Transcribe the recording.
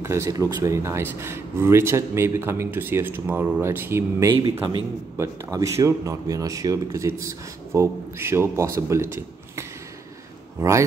Because it looks very nice. Richard may be coming to see us tomorrow, right? He may be coming, but are we sure? Not, we are not sure, because it's for sure possibility, right?